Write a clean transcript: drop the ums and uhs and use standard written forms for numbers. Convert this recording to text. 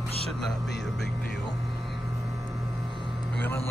Should not be a big deal. And then I'm